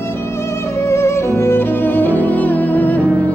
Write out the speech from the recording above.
(no speech)